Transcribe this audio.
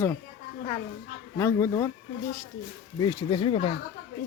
ভালো। নাম কি তোমার? বৃষ্টি। বৃষ্টি। দেশের কোথায়?